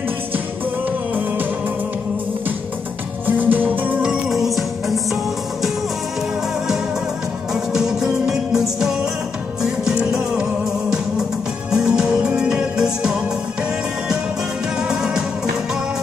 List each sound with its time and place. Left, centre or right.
3.3 s music: right
4.0 s music: centre
7.5 s music: centre
14.8 s music: centre